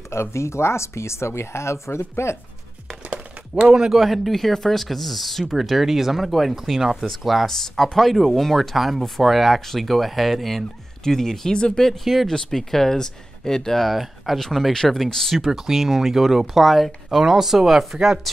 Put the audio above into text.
Of the glass piece that we have for the bed. What I want to go ahead and do here first, because this is super dirty, is I'm going to go ahead and clean off this glass. I'll probably do it one more time before I actually go ahead and do the adhesive bit here, just because I just want to make sure everything's super clean when we go to apply. Oh, and also I forgot